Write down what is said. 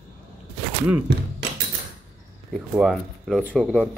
Umm tikhuan lo chhuak dawn.